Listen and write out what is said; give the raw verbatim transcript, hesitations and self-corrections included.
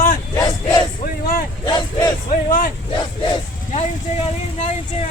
Justice. We want justice. We want justice. న్యాయం చేయాలి, న్యాయం చేయాలి.